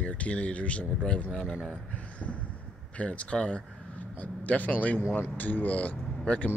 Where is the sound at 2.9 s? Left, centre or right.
Left.